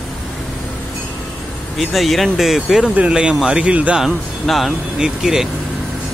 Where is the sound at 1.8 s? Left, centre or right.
Centre.